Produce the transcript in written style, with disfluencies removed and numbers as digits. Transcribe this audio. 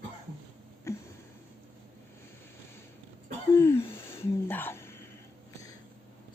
Да.